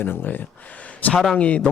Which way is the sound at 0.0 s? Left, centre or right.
Left.